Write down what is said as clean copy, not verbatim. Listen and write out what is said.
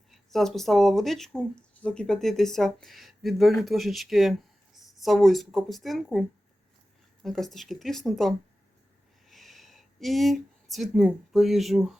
Зараз поставила водичку закип'ятитися, відварю трошечки савойську капустинку, якась трішки тріснута. І цвітну поріжу.